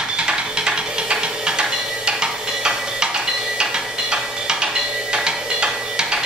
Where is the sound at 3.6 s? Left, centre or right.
Centre.